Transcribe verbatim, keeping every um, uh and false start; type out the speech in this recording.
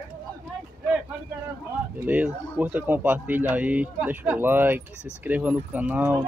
Beleza? Curta, compartilha aí, deixa o like, se inscreva no canal.